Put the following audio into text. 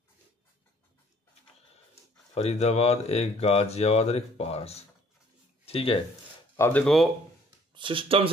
फरीदाबाद, एक गाजियाबाद और एक पारस। ठीक है, अब देखो सिस्टम।